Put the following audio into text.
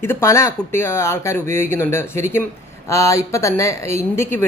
ഇത് പല ആൾക്കാർ ഉപയോഗിക്കുന്നുണ്ട്. ശരിക്കും ഇപ്പം തന്നെ ഇന്ത്യക്ക്.